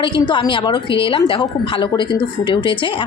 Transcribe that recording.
কিন্তু আমি আবারও ফিরে এলাম। দেখো খুব ভালো করে কিন্তু ফুটে উঠেছে।